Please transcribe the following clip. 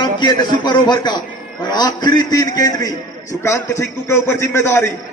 किए थे super over का और आखिरी 3 गेंद भी सुकांत चिंकू के ऊपर जिम्मेदारी।